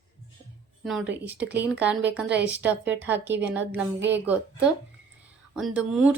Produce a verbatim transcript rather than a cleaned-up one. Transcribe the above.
ನೋಡಿರಿ, ಇಷ್ಟು ಕ್ಲೀನ್ ಕಾಣ್ಬೇಕಂದ್ರೆ ಎಷ್ಟು ಎಫರ್ಟ್ ಹಾಕೀವಿ ಅನ್ನೋದು ನಮಗೆ ಗೊತ್ತು. ಒಂದು ಮೂರು.